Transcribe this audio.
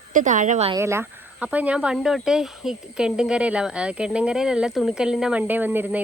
താഴെ വയലാ. അപ്പം ഞാൻ പണ്ട് തൊട്ടേ ഈ കെണ്ടുങ്കരയിലല്ല തുണിക്കല്ലിന്റെ മണ്ടേ വന്നിരുന്ന.